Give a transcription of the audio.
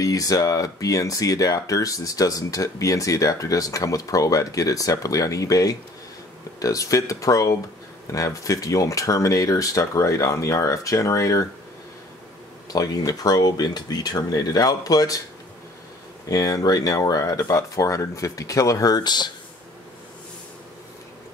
These BNC adapters. This BNC adapter doesn't come with probe. I had to get it separately on eBay. It does fit the probe, and I have a 50 ohm terminator stuck right on the RF generator. Plugging the probe into the terminated output, and right now we're at about 450 kilohertz.